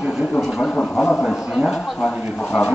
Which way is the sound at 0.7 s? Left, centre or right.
Centre.